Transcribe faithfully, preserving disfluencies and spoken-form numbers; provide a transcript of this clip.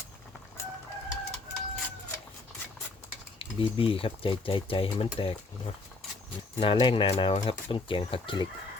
บีบีครับใจใจใจให้มันแตกเนาะ หนาแรงหนาหนาวครับต้องแกงผักขี้เหล็ก